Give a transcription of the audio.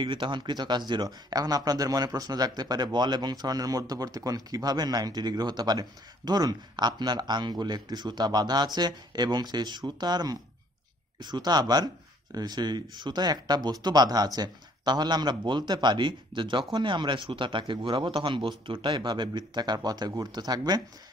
Degree, তখন কৃতকাজ zero. এখন আপনাদের মনে প্রশ্ন জাগতে পারে, বল এবং সরণের মধ্যবর্তী কোণ কিভাবে 90 ডিগ্রি হতে পারে? ধরুন আপনার আঙ্গুলে একটি সুতা বাঁধা আছে এবং সেই সুতা আবার সেই সুতায় একটা বস্তু বাঁধা আছে। তাহলে আমরা বলতে পারি যে যখনই আমরা সুতাটাকে ঘোরাবো তখন বস্তুটা এভাবে বৃত্তাকার পথে ঘুরতে থাকবে।